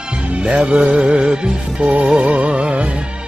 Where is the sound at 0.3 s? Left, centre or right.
Right.